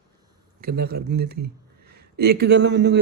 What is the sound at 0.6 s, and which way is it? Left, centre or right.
A man's voice, right.